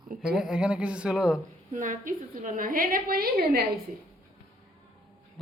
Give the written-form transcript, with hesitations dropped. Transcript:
এখানে কিছু ছিল? না, কিছু ছিল না। হেনে পড়ি হেনে আইছে।